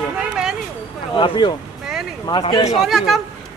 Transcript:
नहीं, मैं नहीं हूँ, कोई और। आप ही हो। मैं नहीं हूँ। मास्क है। शौर्य, कम।